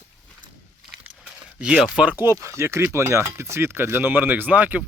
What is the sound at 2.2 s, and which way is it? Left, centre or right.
Speech, right.